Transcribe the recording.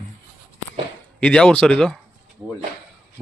ಇದು ಯಾವ ಊರು ಸರ್ ಇದು? ಬೋಳಿ.